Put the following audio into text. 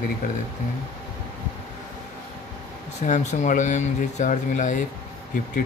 कर देते हैं। सैमसंग वालों ने मुझे चार्ज मिला है 50।